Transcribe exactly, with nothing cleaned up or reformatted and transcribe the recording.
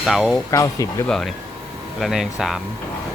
เสาเก้าสิบหรือเปล่าเนี่ย ระแนงสาม